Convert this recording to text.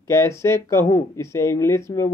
कैसे कहूँ, इसे इंग्लिश में।